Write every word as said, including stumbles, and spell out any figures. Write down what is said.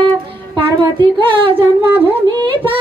पार्वतीको जन्मभूमि।